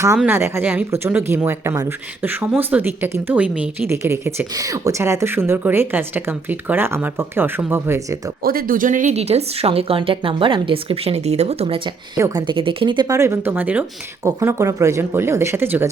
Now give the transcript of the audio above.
ঘাম না দেখা যায়, আমি প্রচণ্ড ঘেমো একটা মানুষ, তো সমস্ত দিকটা কিন্তু ওই মেয়েটি দেখে রেখেছে। ও ছাড়া এত সুন্দর করে কাজটা কমপ্লিট করা আমার পক্ষে অসম্ভব হয়ে যেত। ওদের দুজনেরই ডিটেলস সঙ্গে কন্ট্যাক্ট নাম্বার আমি ডেসক্রিপশনে দিয়ে দেবো, তোমরা চাইলে ওখান থেকে দেখে নিতে পারো এবং তোমাদেরও কখনো কোনো প্রয়োজন পড়লে ওদের সাথে যোগাযোগ।